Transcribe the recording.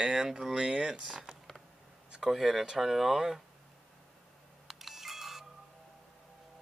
And the lens. Let's go ahead and turn it on.